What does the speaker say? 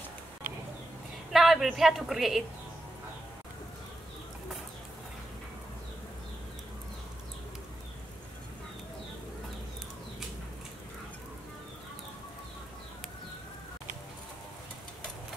Now I prepare to create it.